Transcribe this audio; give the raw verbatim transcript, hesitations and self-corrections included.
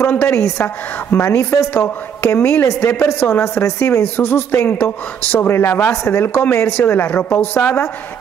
Fronteriza, manifestó que miles de personas reciben su sustento sobre la base del comercio de la ropa usada.